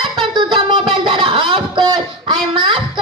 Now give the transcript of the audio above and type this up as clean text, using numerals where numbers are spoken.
पण तुझा मोबाईल जरा ऑफ कर. आय माफ.